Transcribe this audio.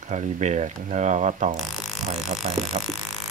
Calibrate แล้วเราก็ต่อไฟเข้าไปนะครับ